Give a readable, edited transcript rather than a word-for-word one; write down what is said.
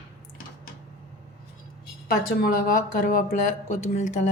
பச்சை மிளகா, கருவேப்பிலை, கொத்தமல்லி தழை.